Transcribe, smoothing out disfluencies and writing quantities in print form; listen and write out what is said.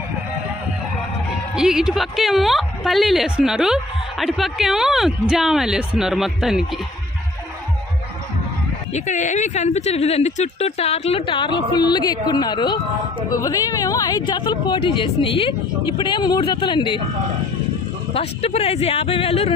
ఇటు పక్కేమో పల్లీలు వేస్తున్నారు, అటు పక్కేమో జామాలు వేస్తున్నారు. మొత్తానికి ఇక్కడ ఏమీ కనిపించట్లేదండి. చుట్టూ టార్లు ఫుల్గా ఎక్కున్నారు. ఉదయం ఏమో 5 జతలు పోటీ చేసినాయి, ఇప్పుడేమో 3 జతలండి. First prize 50,000.